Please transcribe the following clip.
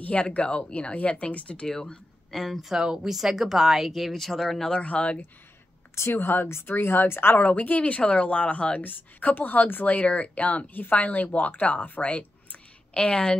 He had to go, you know, he had things to do. And so we said goodbye, gave each other another hug, two hugs, three hugs. I don't know. We gave each other a lot of hugs. A couple hugs later, he finally walked off, right? And